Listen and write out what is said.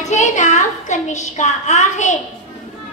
माझे नाव कनिष्का आहे.